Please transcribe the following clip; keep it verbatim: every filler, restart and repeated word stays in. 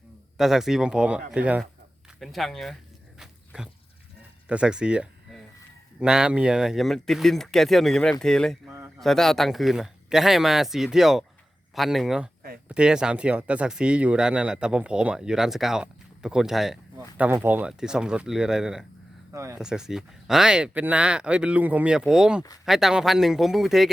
ตาศักดิ์ศรีผมผมอ่ะที่ใช่ เป็นช่างใช่ไหม ตาศักดิ์ศรีอ่ะ เออ น้าเมียนะยังไม่ติดดินแกเที่ยวหนึ่งยังไม่ได้ไปเทเลย แต่ต้องเอาตังค์คืนนะแกให้มาสี่เที่ยวพันหนึ่งเนาะเทให้สามเที่ยวตาศักดิ์ศรีอยู่ร้านนั่นแหละตาผมผมอ่ะอยู่ร้านสเกาอ่ะเป็นคนใช้ตาผมผมอ่ะที่ซ่อมรถเรืออะไรนั่นน่ะ ตาศักดิ์ศรีไอ้เป็นน้าเอ้ยเป็นลุงของเมียผม ให้ตังค์มาพันหนึ่งผมเพิ่งไปเท